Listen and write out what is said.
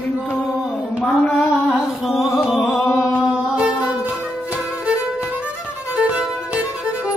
Το μαναχόν.